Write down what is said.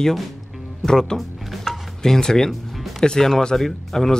Roto. Fíjense bien, este ya no va a salir a menos.